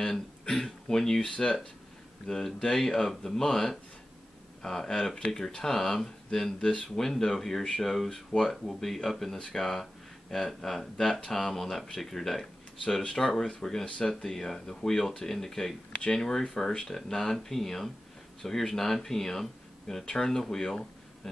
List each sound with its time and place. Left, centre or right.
0.0 s speech: centre
6.6 s speech: left
7.0 s speech: centre